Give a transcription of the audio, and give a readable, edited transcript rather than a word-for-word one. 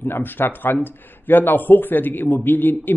Am Stadtrand werden auch hochwertige Immobilien im